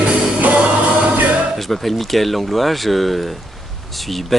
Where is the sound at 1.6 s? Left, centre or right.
Centre.